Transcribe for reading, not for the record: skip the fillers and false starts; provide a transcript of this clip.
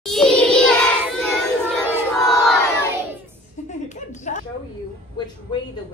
CBS News Detroit! Good job. Show you which way the